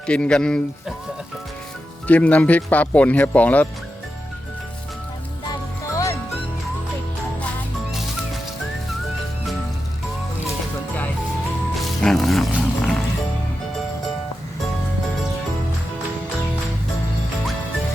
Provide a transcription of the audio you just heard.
กินกัน จิ้มน้ำพริกปลาป่นเฮียป๋องแล้ว ได้ทุกต้น ติดอาจารย์ มีใครสนใจ อ้าวอ้าวอ้าวอ้าว